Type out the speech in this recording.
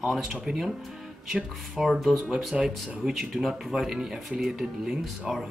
Honest opinion, check for those websites which do not provide any affiliated links or